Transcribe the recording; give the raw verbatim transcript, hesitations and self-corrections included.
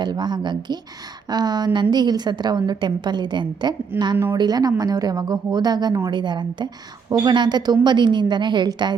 ಅಲ್ವಾ, ಹಾಗಾಗಿ ನಂದಿ ಹಿಲ್ಸ್ ಹತ್ರ ಒಂದು ಟೆಂಪಲ್ ಇದೆ ಅಂತೆ. ನಾನು ನೋಡಿಲ್ಲ, ನಮ್ಮ ಮನೆಯವ್ರು ಯಾವಾಗೋ ಹೋದಾಗ ನೋಡಿದಾರಂತೆ. ಹೋಗೋಣ ಅಂತ ತುಂಬ ದಿನದಿಂದನೇ ಹೇಳ್ತಾ.